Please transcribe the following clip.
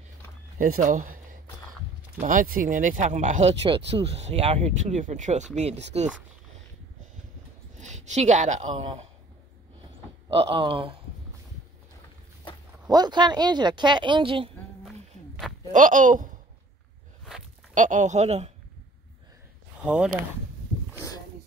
And so my auntie and they talking about her truck too. So y'all hear two different trucks being discussed. She got a what kind of engine? A cat engine? Uh-oh. Uh-oh, hold on. Hold on.